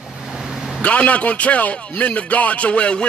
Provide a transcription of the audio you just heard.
God not going to tell men of God to wear women.